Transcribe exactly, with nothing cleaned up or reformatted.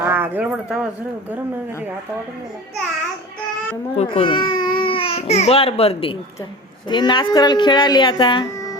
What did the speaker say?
हा, एवढं मोठा तवा जर गरम नाही झाली, आता वाटून गेला. करून बर बर दे. ते नाच करायला खेळाली आता.